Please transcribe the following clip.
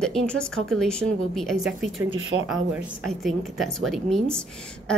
The interest calculation will be exactly 24 hours. I think that's what it means.